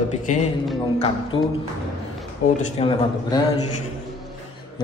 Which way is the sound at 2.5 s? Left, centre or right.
Left.